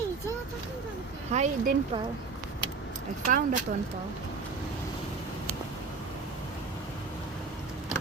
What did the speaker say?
Hi din, Pao. I found that one, Pao.